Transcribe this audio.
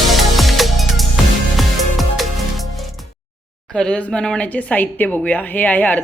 खरवस बनवण्याचे साहित्य बघूया. हे आहे अर्धा.